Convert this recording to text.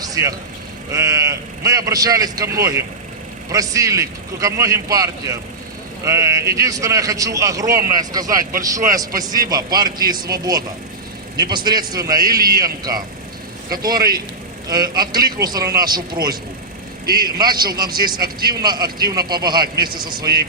Всех. Мы обращались ко многим, просили ко многим партиям. Единственное, хочу огромное сказать большое спасибо партии «Свобода». Непосредственно Ильенко, который откликнулся на нашу просьбу и начал нам здесь активно-активно помогать вместе со своей.